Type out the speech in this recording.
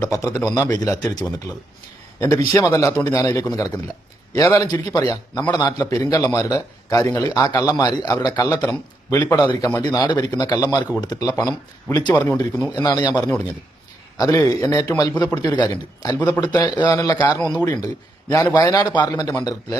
പത്രത്തിന്റെ ഒന്നാം പേജിൽ അച്ചടിച്ച് വന്നിട്ടുള്ളത്. എന്റെ വിഷയം അതല്ലാത്തതുകൊണ്ട് ഞാൻ അതിലേക്കൊന്നും കിടക്കുന്നില്ല. ഏതായാലും ചുരുക്കി പറയാം, നമ്മുടെ നാട്ടിലെ പെരുങ്കള്ളന്മാരുടെ കാര്യങ്ങൾ, ആ കള്ളന്മാർ അവരുടെ കള്ളത്തരം വെളിപ്പെടാതിരിക്കാൻ വേണ്ടി നാട് ഭരിക്കുന്ന കള്ളന്മാർക്ക് കൊടുത്തിട്ടുള്ള പണം വിളിച്ചു പറഞ്ഞുകൊണ്ടിരിക്കുന്നു എന്നാണ് ഞാൻ പറഞ്ഞു തുടങ്ങിയത്. അതിൽ എന്നെ ഏറ്റവും അത്ഭുതപ്പെടുത്തിയ ഒരു കാര്യമുണ്ട്. അത്ഭുതപ്പെടുത്താനുള്ള കാരണം ഒന്നുകൂടിയുണ്ട്. ഞാൻ വയനാട് പാർലമെന്റ് മണ്ഡലത്തിലെ